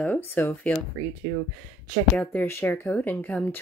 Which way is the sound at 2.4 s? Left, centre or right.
Left.